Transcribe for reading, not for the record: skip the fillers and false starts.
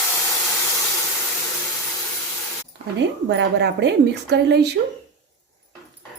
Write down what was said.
અને બરાબર આપણે મિક્સ કરી લઈશું.